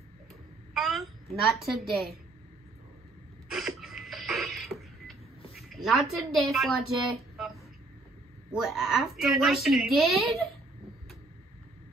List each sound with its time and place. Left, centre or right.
0.7 s a child's voice: centre
3.4 s a sound: centre
5.5 s a woman's voice: centre